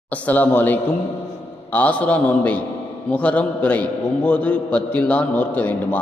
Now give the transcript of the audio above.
அஸ்ஸலாமு அலைக்கும். ஆசுரா நோன்பை முஹர்ரம் பிறை 9, 10 தான் நோற்க வேண்டுமா?